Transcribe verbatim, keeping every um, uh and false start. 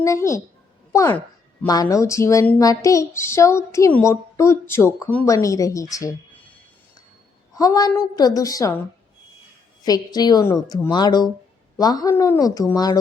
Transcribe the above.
નહીં પણ માનવ જીવન માટે સૌથી મોટું જોખમ બની રહી છે. હવાનું પ્રદૂષણ, ફેક્ટરીઓનો ધુમાડો, વાહનોનો ધુમાડો.